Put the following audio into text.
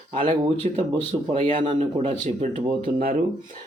అలాగే ఉచిత బస్సు ప్రయాణాన్ని కూడా చేపట్టబోతున్నారు.